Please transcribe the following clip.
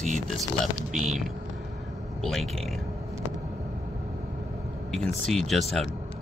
See this left beam blinking. You can see just how